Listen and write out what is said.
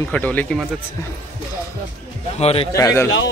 खटोले की मदद से और एक पैदल।